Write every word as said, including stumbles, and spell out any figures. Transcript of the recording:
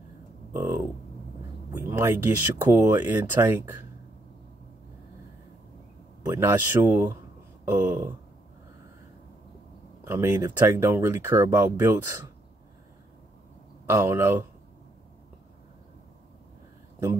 Uh, we might get Shakur and Tank, but not sure. Uh, I mean, if Tank don't really care about belts, I don't know. Them